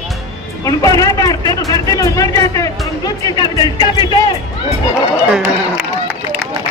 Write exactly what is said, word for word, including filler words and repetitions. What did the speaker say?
उनको ना बांटते तो सर्दी में मर जाते, तो हम दूध किसका पीते, इसका पीते।